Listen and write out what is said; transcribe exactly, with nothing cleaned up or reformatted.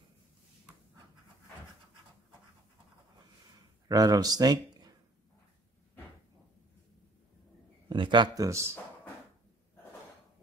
Rattlesnake, and the cactus.